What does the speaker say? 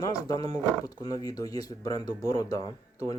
У нас в даному випадку на відео є від бренду Борода.